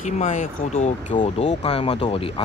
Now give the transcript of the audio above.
駅前歩道橋道灌山通り。